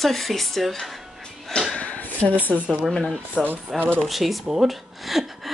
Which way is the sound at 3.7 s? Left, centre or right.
Right.